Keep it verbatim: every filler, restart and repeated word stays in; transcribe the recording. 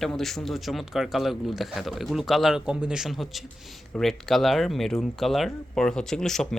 এটার মধ্যে সুন্দর চমৎকার কালারগুলো দেখা দাও। এগুলো কালার কম্বিনেশন হচ্ছে red colour, maroon colour, পরে হচ্ছে এগুলো সব।